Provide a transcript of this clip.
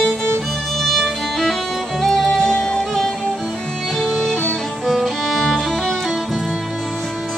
(no speech)